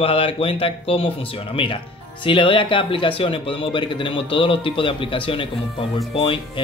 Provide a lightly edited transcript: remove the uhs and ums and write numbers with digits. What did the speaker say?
Vas a dar cuenta cómo funciona. Mira, si le doy acá aplicaciones, podemos ver que tenemos todos los tipos de aplicaciones como PowerPoint,